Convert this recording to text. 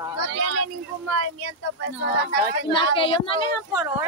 No tiene ningún movimiento, pues solo andar Y más que ellos manejan por hora.